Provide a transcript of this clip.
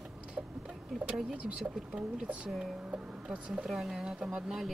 Ну, поехали, проедемся хоть по улице, по центральной. Она там одна.